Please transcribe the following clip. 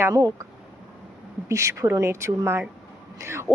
নামক বিস্ফোরণের চুরমার।